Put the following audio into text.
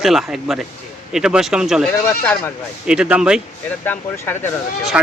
তেলা একবারে। এটা বয়স কেমন চলে? এটার বয়স 4 মাস ভাই। এটার দাম ভাই? এটার দাম পড়ে 13,500 টাকা।